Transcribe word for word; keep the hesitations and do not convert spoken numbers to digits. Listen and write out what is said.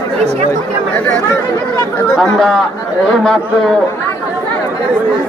আমরা এই মাত্র।